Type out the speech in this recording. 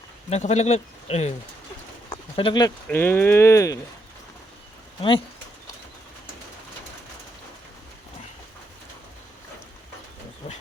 ดันเข้าไปลึกๆ เออ เข้าไปลึกๆ เออ เอาไหม